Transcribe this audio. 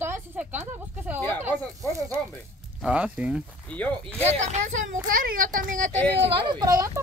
Entonces, si se cansa, búsquese otra. Mira, vos sos hombre. Ah, sí. Y yo también soy mujer y yo también he tenido ganas, pero yo.